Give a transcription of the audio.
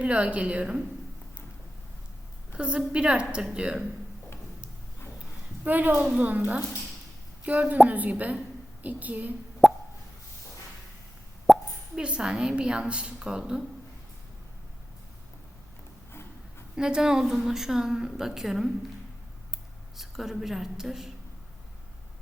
Bloğa geliyorum. Hızı 1 arttır diyorum. Böyle olduğunda gördüğünüz gibi 2, 1 saniye, bir yanlışlık oldu. Neden olduğunu şu an bakıyorum. Skoru 1 arttır.